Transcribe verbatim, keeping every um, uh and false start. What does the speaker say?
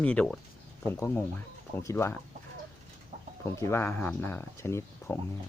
มีโดด ผมก็งงนะผมคิดว่า ผมคิดว่าอาหารชนิดผงเนี่ย